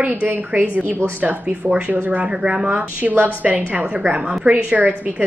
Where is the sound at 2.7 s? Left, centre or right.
Right.